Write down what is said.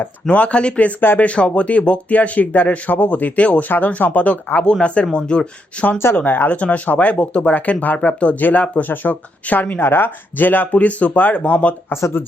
Noakhali press ক্লাবের সভাপতি বখতিয়ার শিকদারের সভাপতিত্বে ও সাধারণ সম্পাদক আবু নাসের মঞ্জুর সঞ্চালনায় আলোচনা সভায় বক্তব্য রাখেন ভারপ্রাপ্ত জেলা প্রশাসক শারমিন আরা, জেলা পুলিশ সুপার মোহাম্মদ আসাদুজ্জামান।